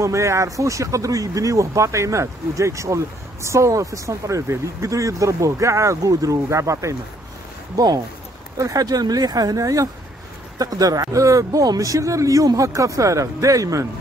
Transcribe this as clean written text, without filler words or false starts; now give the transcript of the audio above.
ما يعرفوش يقدروا يبنيوه bâtiment، وجايك شغل في ال centre-ville يقدروا يضربوه كاع غودرو كاع bâtiment. Bon، الحاجة المليحه هنايا تقدر bon ماشي غير اليوم هكا فارغ، دائما.